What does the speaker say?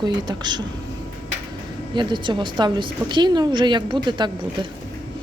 Так що я до цього ставлюсь спокійно, вже як буде, так буде.